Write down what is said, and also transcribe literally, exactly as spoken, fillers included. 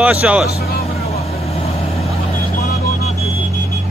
Yavaş yavaş.